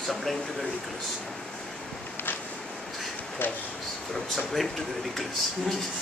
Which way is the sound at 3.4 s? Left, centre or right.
Left.